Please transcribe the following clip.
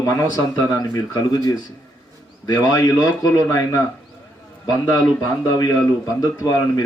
మనవ సంతానాన్ని మీరు కలుగజేసి దేవా, ఈ లోకంలో నాయన బంధాలు, బాంధవ్యాలు, బంధుత్వాలను మీరు.